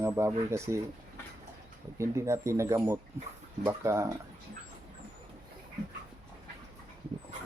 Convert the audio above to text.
Baboy kasi pag hindi natin nagamot, baka.